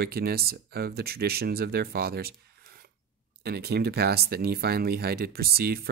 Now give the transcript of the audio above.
Wickedness of the traditions of their fathers. And it came to pass that Nephi and Lehi did proceed